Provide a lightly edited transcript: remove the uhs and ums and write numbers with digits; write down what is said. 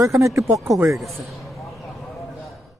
এখানে একটি পক্ষ হয়ে গেছে।